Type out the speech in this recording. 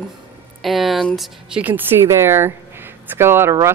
And as you can see there, it's got a lot of rust.